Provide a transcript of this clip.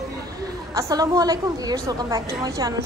আসসালামু আলাইকুম viewers, welcome back to my channel.